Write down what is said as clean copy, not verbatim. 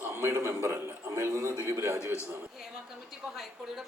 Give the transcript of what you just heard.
അമ്മയുടെ മെമ്പറല്ല, അമ്മയിൽ നിന്ന് ദിലീപ് രാജിവെച്ചതാണ്. ഹേമ കമ്മിറ്റി ഇപ്പോൾ ഹൈക്കോടതിയുടെ.